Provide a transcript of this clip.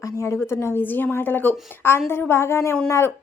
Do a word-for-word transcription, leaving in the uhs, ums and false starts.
అని అడుగుతున్న విజయ మాటలకు అందరూ బాగానే ఉన్నారు.